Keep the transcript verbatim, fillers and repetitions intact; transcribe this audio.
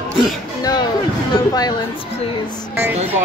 No, no violence, please.